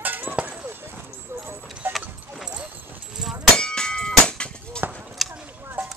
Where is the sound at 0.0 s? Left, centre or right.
Right.